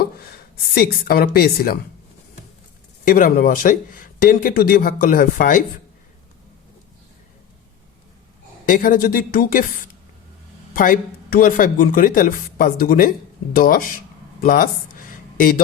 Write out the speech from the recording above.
6 আমরা পেয়েছিলাম। এবার আমরা বসাই, 10কে 2 দিয়ে ভাগ করলে হয় 5। এখানে যদি 2কে 5, 2 আর 5 গুণ করি, তাহলে 5 দুগুণে 10 প্লাস এই।